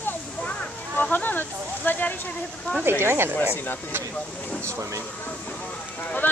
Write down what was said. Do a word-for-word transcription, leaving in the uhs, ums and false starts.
Well, hold on. Let's let Daddy show the hippopotamus. What are they doing under there? See not the hippopotamus? Swimming. Hold on.